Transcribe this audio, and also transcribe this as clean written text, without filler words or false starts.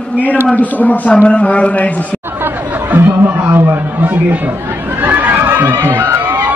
Ngayon naman gusto ko magsama ng Haro 966. Nagmamakaawa na. O, sige ito. Okay.